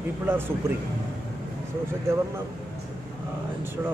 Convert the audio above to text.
People are supreme. So governor, instead of